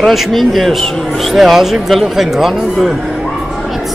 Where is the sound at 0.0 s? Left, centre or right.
Centre.